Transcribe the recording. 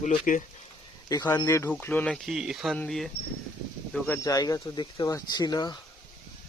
গুলোকে এখান দিয়ে ঢুকলো নাকি এখান দিয়ে ঢোকার জায়গা তো দেখতে পাচ্ছি না।